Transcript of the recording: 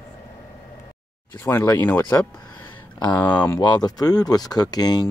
Just wanted to let you know what's up. While the food was cooking,